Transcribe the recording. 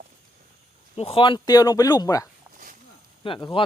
ลุงคอนเตียวลงไปลุ่มป่ะน่ะ น่ะ ลุงคอน